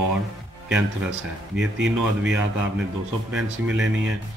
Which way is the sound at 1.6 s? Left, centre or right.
Right.